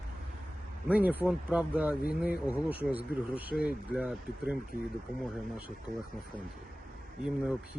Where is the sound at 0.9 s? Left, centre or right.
Centre.